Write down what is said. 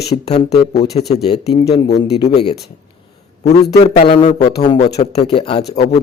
সিদ্ধান্তে পৌঁছেছে যে তিনজন বন্দী ডুবে গেছে। পুরুষদের পালানোর প্রথম বছর থেকে আজ অবধি।